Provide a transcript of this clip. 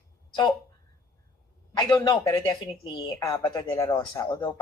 So, I don't know, pero definitely Bato de la Rosa. Although